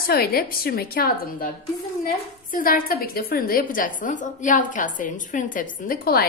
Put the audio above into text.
Şöyle pişirme kağıdım da bizimle. Sizler tabii ki de fırında yapacaksanız yağlı kağıt serilmiş fırın tepsisinde kolay.